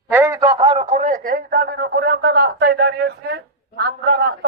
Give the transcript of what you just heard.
এই দফার উপরে, এই দাবির উপরে আমরা রাস্তায় দাঁড়িয়েছি। আমরা রাস্তা।